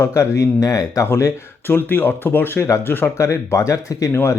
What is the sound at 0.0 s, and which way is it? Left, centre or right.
Speech, left.